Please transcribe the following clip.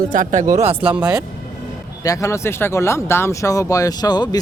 চারটা গরু আসলাম ভাইয়ের দেখানোর চেষ্টা করলাম, দাম সহ বয়স সহ।